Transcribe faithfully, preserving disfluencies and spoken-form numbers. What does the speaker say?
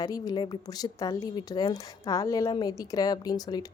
அறிவில்லை, இப்படி பிடிச்சி தள்ளி விட்டுற, காலெல்லாம் மிதிக்கிற அப்படின்னு சொல்லிட்டு.